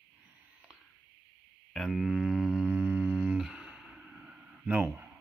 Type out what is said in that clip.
And no.